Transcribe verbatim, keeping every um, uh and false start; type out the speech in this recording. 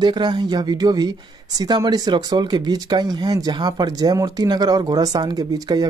देख रहे हैं यह वीडियो भी सीतामढ़ी से रक्सौल के बीच का ही है, जहां पर जयमूर्ति नगर और घोड़ासान के बीच का यह।